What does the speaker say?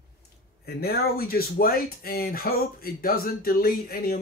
And now we just wait and hope it doesn't delete any of